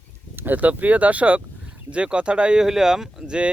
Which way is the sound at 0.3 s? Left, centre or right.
Right.